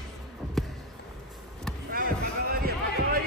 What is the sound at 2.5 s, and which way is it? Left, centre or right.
Basketball bounce, right.